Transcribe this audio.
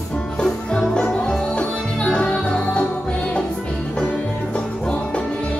Come the morning, I'll always be there, walking.